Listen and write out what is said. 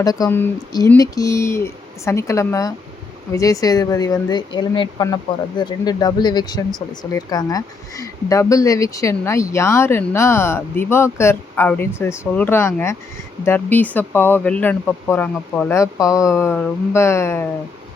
வணக்கம். இன்னைக்கு சனிக்கிழமை விஜய் சேதுபதி வந்து எலிமினேட் பண்ண போகிறது 2 டபுள் எவிக்ஷன் சொல்லியிருக்காங்க. டபுள் எவிக்ஷன்னா யாருன்னா திவாகர் அப்படின்னு சொல்கிறாங்க. தர்பீஸை பாவம் வெளில அனுப்ப போகிறாங்க போல். ரொம்ப.